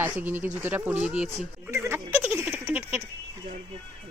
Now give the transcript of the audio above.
আছে, গিনিকে জুতোটা পরিয়ে দিয়েছি।